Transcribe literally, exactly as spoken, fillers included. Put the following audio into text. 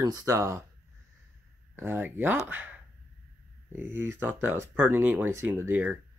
And stuff. Like, yeah. He, he thought that was pretty neat when he seen the deer.